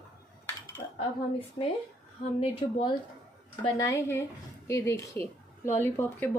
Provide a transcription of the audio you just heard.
अब हम इसमें हमने जो बॉल बनाए हैं, ये देखिए लॉलीपॉप के।